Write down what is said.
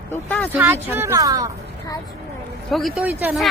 또 따, 저기 사주라. 사주라. 저기 또 있잖아.